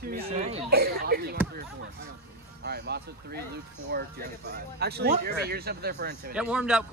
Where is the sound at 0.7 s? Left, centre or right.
Right.